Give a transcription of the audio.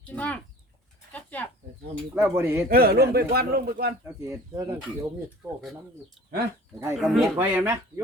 พี่น้อง จับจับ เราบ่ได้เฮ็ด เออลงไปก่อนลงไปก่อน เราสิเฮ็ด เดี๋ยวนั่นเดี๋ยวมีดโต้ไปน้ำอยู่ ฮะ คล้ายๆกับ มีดไฟเห็นไหม